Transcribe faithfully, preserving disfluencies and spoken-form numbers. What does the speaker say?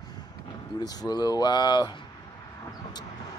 Do this for a little while.